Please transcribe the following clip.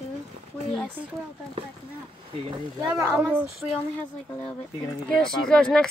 I think we're all done packing up. Yeah, we're almost. We only have like a little bit. Yeah, see you guys next.